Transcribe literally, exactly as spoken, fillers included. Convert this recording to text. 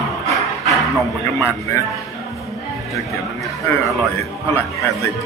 นมมันก็มันนะ ชาเขียวมันเนี่ยเอออร่อยเท่าไหร่แปดสิบ